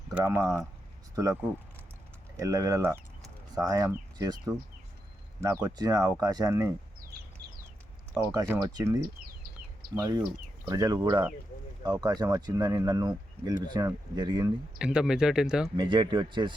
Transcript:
గ్రామస్తులకు ఎల్లవేళలా సహాయం చేస్తూ నాకు వచ్చిన అవకాశం వచ్చింది. మరియు ప్రజలు కూడా అవకాశం వచ్చిందని నన్ను గెలిపించడం జరిగింది. ఎంత మెజార్టీ? ఎంత మెజార్టీ వచ్చేసి?